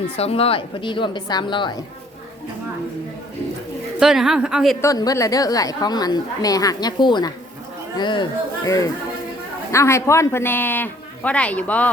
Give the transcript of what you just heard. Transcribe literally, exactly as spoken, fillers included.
สองร้อยพอดีรวมเป็นสามร้อย ต้นเฮาเอาเห็ดต้นเบิดละเด้อเอื้อยของมันแม่หักยาคู่น่ะ เออเออ เอาให้พรเพิ่นแน่พอได้อยู่บ่